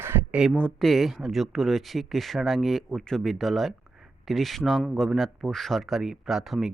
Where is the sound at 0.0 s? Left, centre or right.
Right.